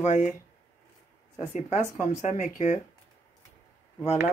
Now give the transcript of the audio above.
Voyez, ça se passe comme ça, mes cœurs. Voilà.